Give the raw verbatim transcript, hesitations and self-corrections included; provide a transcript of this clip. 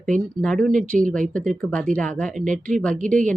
பெண் நடுநெற்றியில் வைப்பதற்கு பதிலாக நெற்றி வகிடு.